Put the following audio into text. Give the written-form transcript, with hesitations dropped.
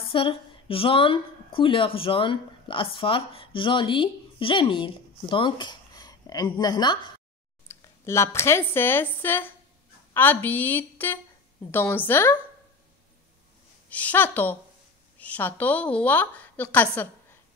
Jaune, couleur jaune الأصفر، joli جميل. Donc عندنا هنا la princesse habite dans un château. Château هو القصر.